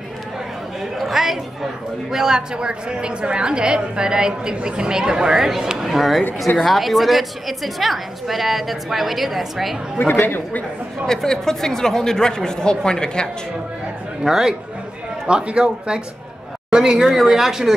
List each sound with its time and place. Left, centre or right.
0.9 s chatter: centre
2.0 s a woman's voice: centre
9.9 s speech: left
11.1 s a woman's voice: centre
14.2 s a woman's voice: centre
15.2 s a woman's voice: centre